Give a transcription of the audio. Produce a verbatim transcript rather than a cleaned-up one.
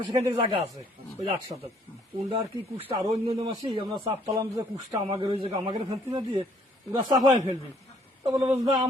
সেখান থেকে জায়গা আছে ওই আট শতক। উন্ডার কি কুশটা আরো অন্য অন্য মাসেই আমরা চাপ পালাম যে কুশটা আমাদের ওই জায়গা আমাদের ফেলতে না দিয়ে ওরা চাপায় ফেলবি। তো বললাম না।